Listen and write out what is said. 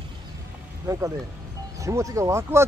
なんかね、気持ちがワクワク。